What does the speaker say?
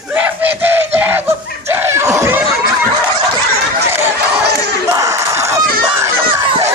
Lefidi, nego!